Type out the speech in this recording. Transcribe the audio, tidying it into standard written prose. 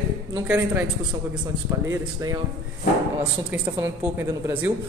Não quero entrar em discussão com a questão de espalheira, isso daí é um assunto que a gente está falando pouco ainda no Brasil.